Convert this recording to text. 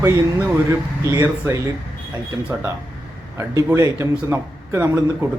അപ്പോൾ ഇന്ന് ഒരു clear sale items ആട്ടാ, അടിപൊളി ഐറ്റംസ് ഒക്കെ നമ്മളിന്ന്.